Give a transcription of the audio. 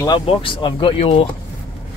Glove box, I've got your